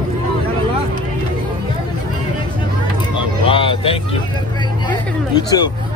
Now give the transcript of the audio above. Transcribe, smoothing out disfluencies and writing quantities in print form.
All right, thank you. You too.